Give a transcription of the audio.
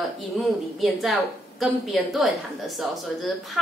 荧幕里面，在跟别人对谈的时候，所以这是。